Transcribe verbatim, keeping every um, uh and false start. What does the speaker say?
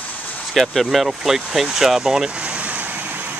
It's got that metal flake paint job on it.